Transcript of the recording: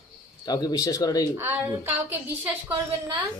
কাউকে বিশ্বাস করাটাই আর কাউকে বিশ্বাস করবেন না।